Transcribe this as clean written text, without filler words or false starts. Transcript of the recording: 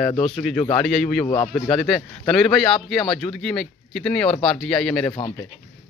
दोस्तों की जो गाड़ी आई हुई है वो आपको दिखा देते हैं। तनवीर भाई, आपकी मौजूदगी में कितनी और पार्टी आई है मेरे फार्म पे?